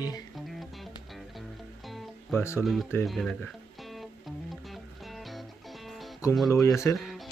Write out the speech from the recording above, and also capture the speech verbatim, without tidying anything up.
Pasó lo que ustedes ven acá. ¿Cómo lo voy a hacer?